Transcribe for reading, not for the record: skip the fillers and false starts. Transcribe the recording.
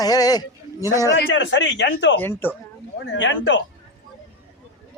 ಹೇಳಿ ನೀನೇ ಹೇಳು. ಶಂಕರಾಚಾರ್ಯ ಸರಿ, 8. 8. 8.